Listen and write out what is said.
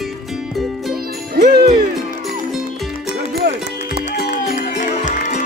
Oui. Bien joué.